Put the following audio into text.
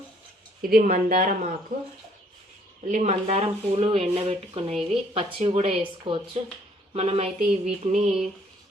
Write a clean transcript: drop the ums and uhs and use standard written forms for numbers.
ఇది మందారం ఆకు. మళ్ళీ మందారం పూలు ఎండబెట్టుకున్నవి, పచ్చివి కూడా వేసుకోవచ్చు. మనమైతే వీటిని.